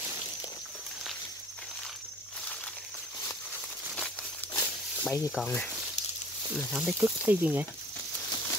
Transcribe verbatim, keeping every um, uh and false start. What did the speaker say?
Bẫy gì còn nè. Mà không thấy cứt thấy gì vậy?